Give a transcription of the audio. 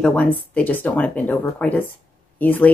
Ones, they just don't want to bend over quite as easily.